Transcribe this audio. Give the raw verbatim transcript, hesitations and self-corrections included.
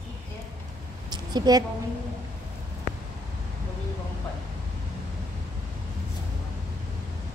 สิบเอ็ด บ่มี บ่มีของข่อย.